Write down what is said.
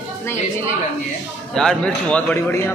नहीं, अपनी नहीं करनी है। यार मिर्च बहुत बड़ी बड़ी है।